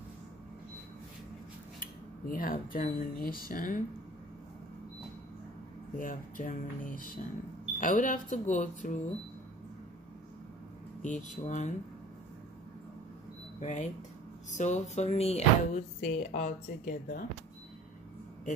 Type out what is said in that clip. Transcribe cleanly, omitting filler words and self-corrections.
We have germination. We have germination. I would have to go through each one, right? So for me, I would say altogether,